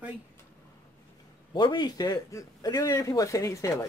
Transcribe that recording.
What do we say? Are the only people that say like?